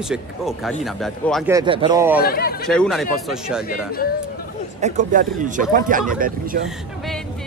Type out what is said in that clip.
Oh, carina Beatrice. Oh, anche te, però c'è una ne posso scegliere. Ecco Beatrice. Quanti anni è Beatrice? 20.